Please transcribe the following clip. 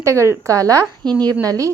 ಗಂಟೆಗಳ ಕಾಲ ಈ ನೀರಿನಲ್ಲಿ.